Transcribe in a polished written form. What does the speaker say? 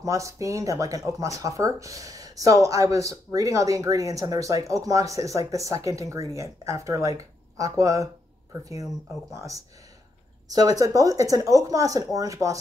Moss fiend. I'm like an oakmoss huffer. So I was reading all the ingredients and there's like oakmoss is like the second ingredient after like aqua, perfume, oakmoss. So it's an oakmoss and orange blossom.